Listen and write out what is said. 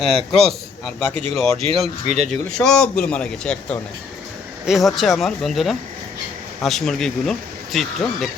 Cross, আর বাকি যেগুলো original ব্রিডের যেগুলো সবগুলো মারা গেছে, একটাও নাই। এই হচ্ছে আমার বন্ধুরা হাঁস মুরগিগুলো চিত্র দেখতে।